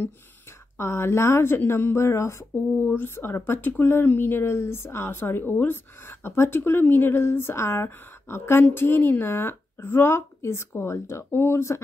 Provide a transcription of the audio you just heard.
A large number of ores or particular minerals, ores, particular minerals are contained in a rock is called the ores.